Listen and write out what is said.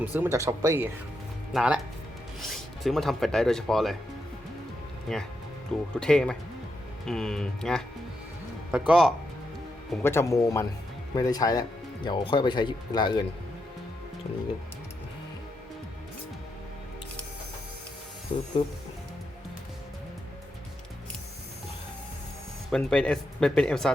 ผมซื้อมาจาก Shopee นานแล้ว ซื้อมาทำแฟลชไดรฟ์โดยเฉพาะเลย ไงดูเท่ไหม ไง แล้วก็ ผมก็จะโมมันไม่ได้ใช้แล้ว เดี๋ยวค่อยไปใช้เวลาอื่น ตัวนี้ก็ ปึ๊บปึ๊บ มันเป็น